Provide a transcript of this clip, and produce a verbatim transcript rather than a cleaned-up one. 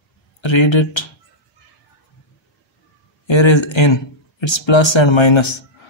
Read it. Here is in, it's plus and minus.